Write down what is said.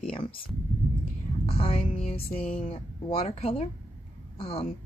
Mediums. I'm using watercolor.